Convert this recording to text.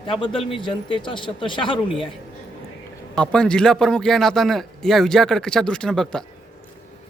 त्याबद्दल मी जनतेचा शतशः ऋणी आहे. आपण जिल्हा प्रमुख या नात्यानं या विजयाकडे कशा दृष्टीनं बघता?